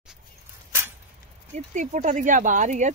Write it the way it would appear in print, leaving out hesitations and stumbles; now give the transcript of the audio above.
इतनी पुटरिया भारी है।